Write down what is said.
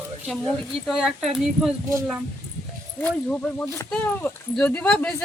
সে মুরগি তো একটা নিখোঁজ বললাম, ওই ঝোপের মধ্যে তো যদি বা বেঁচে।